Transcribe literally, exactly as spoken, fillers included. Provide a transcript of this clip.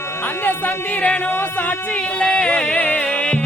அந்த சந்திரனோ சாட்சி இல்லை.